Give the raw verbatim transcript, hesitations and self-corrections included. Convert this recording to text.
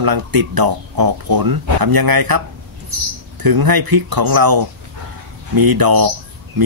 ำลังติดดอกออกผลทำยังไงครับ ถึงให้พริกของเรา มีดอก